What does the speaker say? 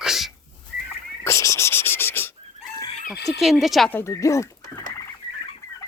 Кш. Кш, кш, кш, кш, кш. Так, тільки індичата йдуть, бігом.